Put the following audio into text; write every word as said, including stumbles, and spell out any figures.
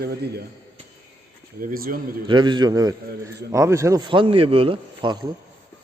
Değil ya. Revizyon mu diyor? Revizyon, evet. Evet, revizyon. Abi senin fan niye böyle farklı?